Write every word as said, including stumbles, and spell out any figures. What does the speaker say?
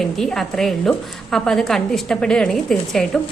Twenty അത്രയേ ഉള്ളൂ. അപ്പോൾ അത് കണ്ട് ഇഷ്ടപ്പെടുകയാണെങ്കിൽ തീർച്ചയായിട്ടും.